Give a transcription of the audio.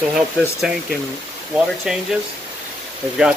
Will help this tank in water changes. We've got